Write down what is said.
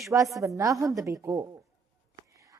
ವಿಶ್ವಾಸವನ್ನ ಹೊಂದಬೇಕು.